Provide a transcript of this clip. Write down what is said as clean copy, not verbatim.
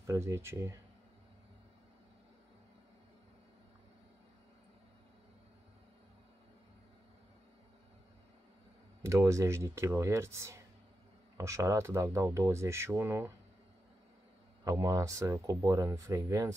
11, 20 de kilohertz. Așa arată dacă dau 21. Acum să cobor în frecvență.